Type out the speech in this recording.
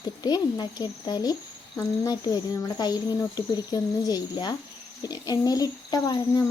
ഉണ്ടാക്കിയെടുത്താൽ നന്നായിട്ട് വരും. നമ്മുടെ കയ്യിലിങ്ങനെ ഒട്ടിപ്പിടിക്കുകയൊന്നും ചെയ്യില്ല. പിന്നെ എണ്ണയിലിട്ട പാടന്നെ.